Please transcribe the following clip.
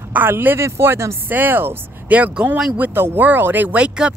are living for themselves. They're going with the world. They wake up.